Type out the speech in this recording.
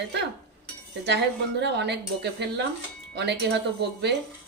তাই তো? যাই হোক বন্ধুরা, অনেক বকে ফেললাম, অনেকে হয়তো বকবে।